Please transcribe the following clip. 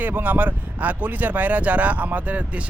এবং আমার কলিজার ভাইরা যারা আমাদের দেশে।